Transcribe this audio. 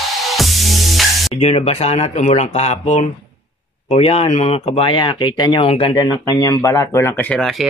Medyo nabasa na at umulan kahapon. O yan mga kabayan, kita nyo ang ganda ng kanyang balat, walang kasira-sira.